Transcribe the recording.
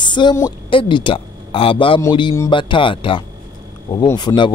Same editor abamulimba taata oba onfuna.